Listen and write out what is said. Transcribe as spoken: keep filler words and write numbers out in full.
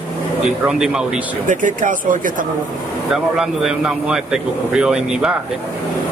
Y Rondi Mauricio. ¿De qué caso es que estamos hablando? Estamos hablando de una muerte que ocurrió en Nibaje.